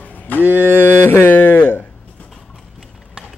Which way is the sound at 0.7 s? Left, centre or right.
Left.